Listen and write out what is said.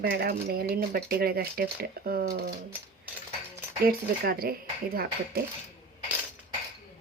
ಬೇಡ, ಮೇಲಿನ ಬಟ್ಟೆಗಳಿಗಷ್ಟೇ ಪ್ಲೇಟ್ಸ್ ಬೇಕಾದರೆ ಇದು ಹಾಕುತ್ತೆ.